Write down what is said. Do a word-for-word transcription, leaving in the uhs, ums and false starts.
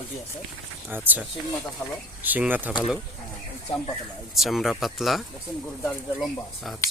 আছে। আচ্ছা। শিং মাথা ভালো। শিং মাথা ভালো। হ্যাঁ, এই চাম পাতলা, এই চামড়া পাতলা। দেখছেন, গরুর দাড়িটা লম্বা আছে। আচ্ছা।